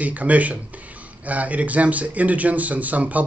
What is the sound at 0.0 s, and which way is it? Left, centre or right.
Speech, right.